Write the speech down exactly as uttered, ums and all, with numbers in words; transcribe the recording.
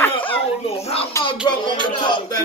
I don't know how my grandma taught that.